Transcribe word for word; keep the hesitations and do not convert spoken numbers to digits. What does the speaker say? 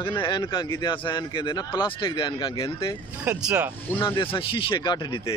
ना ऐनकां कीते असां ऐनकें दे ना प्लास्टिक दे ऐनकां गिनते। अच्छा। उन्हां दे असां शीशे कड्ढ दित्ते।